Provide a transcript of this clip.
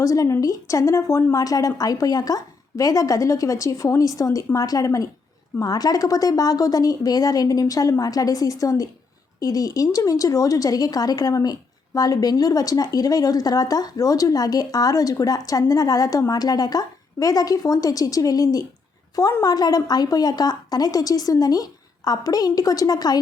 రోజుల నుండి చందన ఫోన్ మాట్లాడడం అయిపోయాక వేద గదిలోకి వచ్చి ఫోన్ ఇస్తోంది మాట్లాడమని. మాట్లాడకపోతే బాగోదని వేద 2 నిమిషాలు మాట్లాడేసి ఇస్తోంది. ఇది ఇంచుమించు రోజు జరిగే కార్యక్రమమే. వాళ్ళు బెంగళూరు వచ్చిన 20 రోజుల తర్వాత రోజులాగే ఆ రోజు కూడా చందన రాధాతో మాట్లాడాక వేదకి ఫోన్ తెచ్చి ఇచ్చి వెళ్ళింది. ఫోన్ మాట్లాడడం అయిపోయాక తనే తెచ్చిస్తుందని అప్పుడే ఇంటికొచ్చిన.